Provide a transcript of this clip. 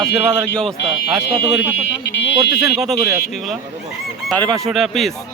আজকের বাজারে কি অবস্থা? হাঁস কত করে বিক্রি করতেছেন? কত করে আজকে এগুলো? 550 টাকা পিস।